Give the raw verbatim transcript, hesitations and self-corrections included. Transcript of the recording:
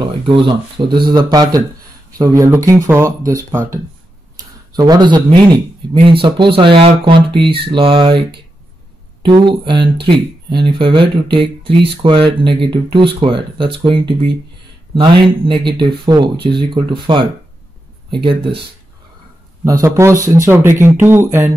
It goes on. So this is a pattern. So we are looking for this pattern. So what does it mean? It means suppose I have quantities like two and three, and if I were to take three squared negative two squared, that's going to be nine negative four, which is equal to five. I get this. Now suppose instead of taking two and